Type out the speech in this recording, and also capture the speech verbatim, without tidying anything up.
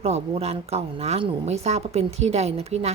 หล่อโบราณเก่านะ หนูไม่ทราบว่าเป็นที่ใดนะพี่นะ